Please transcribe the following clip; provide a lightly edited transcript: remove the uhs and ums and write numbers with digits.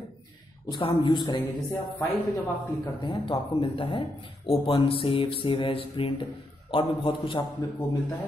उसका हम यूज़ करेंगे। जैसे आप फाइल पे जब आप क्लिक करते हैं तो आपको मिलता है open, save, save as, print और भी बहुत कुछ आपको मिलता है।